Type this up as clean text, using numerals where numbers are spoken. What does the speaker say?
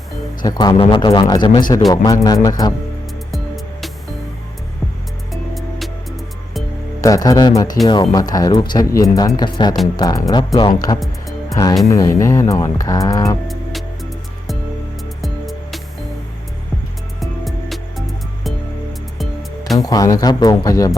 ใช้ความระมัดระวังอาจจะไม่สะดวกมากนักนะครับ แต่ถ้าได้มาเที่ยวมาถ่ายรูปเช็คอินร้านกาแฟต่างๆ รับรองครับ หายเหนื่อยแน่นอนครับ ทางขวานะครับโรงพยาบาล